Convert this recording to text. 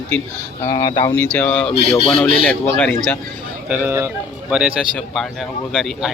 तीन दावणीच्या व्हिडिओ बनवलेले आहेत वगारींच्या. तर बऱ्याच अशा पाळण्या वगारी आहेत.